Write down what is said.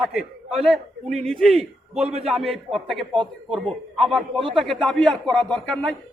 থাকে তাহলে উনি নিজেই বলবে যে আমি এই পদ থেকে পদ করব, আমার পদত্যাগের দাবি আর করা দরকার নাই।